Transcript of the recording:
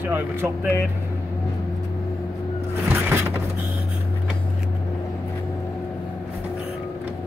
Over top dead.